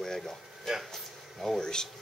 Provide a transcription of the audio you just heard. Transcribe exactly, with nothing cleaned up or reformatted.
Way I go. Yeah. No worries.